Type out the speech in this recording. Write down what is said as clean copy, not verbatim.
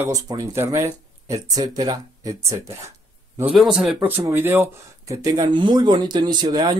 Pagos por internet, etcétera, etcétera. Nos vemos en el próximo video. Que tengan muy bonito inicio de año.